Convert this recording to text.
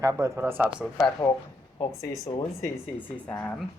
ครับเบอร์โทรศัพท์ 086 640 4443